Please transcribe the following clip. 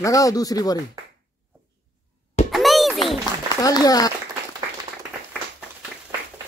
लगाओ दूसरी बारी। Amazing! तालियां।